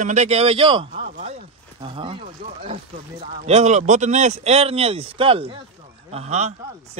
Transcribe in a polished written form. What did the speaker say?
Te mandé que lleve yo. Ah, vaya. Ajá. Sí, yo, esto, mira. Eso, vos tenés hernia discal. Esto, hernia discal.